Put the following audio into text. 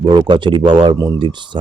বড় কাচারি বাবার মন্দির।